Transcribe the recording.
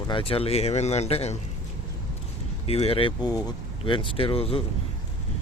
Actually ఏమైందంటే, ఇవి రేపు వెన్స్డే రోజు.